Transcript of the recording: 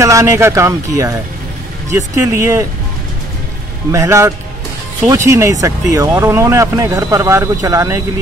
चलाने का काम किया है, जिसके लिए महिला सोच ही नहीं सकती है। और उन्होंने अपने घर परिवार को चलाने के लिए।